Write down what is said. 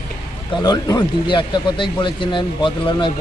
কারণ দিদি একটা কথাই বলেছিলেন, বদলা নয়।